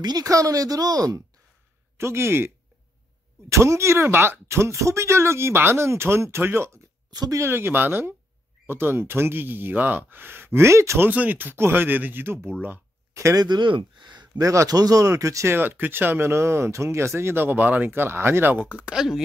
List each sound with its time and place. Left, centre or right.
0.0 s speech: right
2.0 s speech: right
7.1 s speech: right
7.3 s speech: right
11.1 s speech: right
13.1 s speech: right
13.4 s speech: right
14.4 s speech: right
15.5 s speech: right